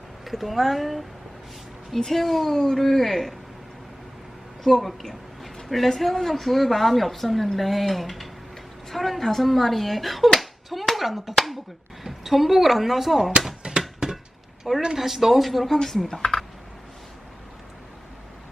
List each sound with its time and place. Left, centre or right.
0.3 s speech: centre
2.0 s speech: centre
4.6 s speech: centre
10.7 s a sound: centre
12.0 s speech: centre
13.7 s a sound: right
14.9 s speech: centre